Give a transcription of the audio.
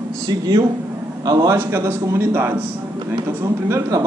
Seguiu a lógica das comunidades, né? Então foi um primeiro trabalho.